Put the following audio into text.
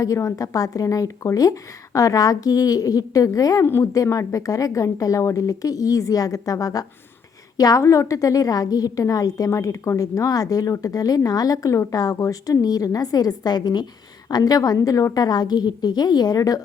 ಆಗಿರುವಂಥ ಪಾತ್ರೆನ ಇಟ್ಕೊಳ್ಳಿ. ರಾಗಿ ಹಿಟ್ಟಿಗೆ ಮುದ್ದೆ ಮಾಡಬೇಕಾದ್ರೆ ಗಂಟೆಲ್ಲ ಹೊಡಿಲಿಕ್ಕೆ ಈಸಿ ಆಗುತ್ತೆ. ಅವಾಗ ಯಾವ ಲೋಟದಲ್ಲಿ ರಾಗಿ ಹಿಟ್ಟನ್ನು ಅಳತೆ ಮಾಡಿ ಇಟ್ಕೊಂಡಿದ್ನೋ ಅದೇ ಲೋಟದಲ್ಲಿ 4 ಲೋಟ ಆಗುವಷ್ಟು ನೀರನ್ನು ಸೇರಿಸ್ತಾ ಇದ್ದೀನಿ. ಅಂದರೆ ಒಂದು ಲೋಟ ರಾಗಿ ಹಿಟ್ಟಿಗೆ 2